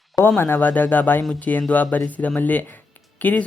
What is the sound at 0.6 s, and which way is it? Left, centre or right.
Speech, left.